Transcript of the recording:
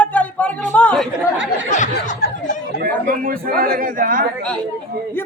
பறக்கிறோமா?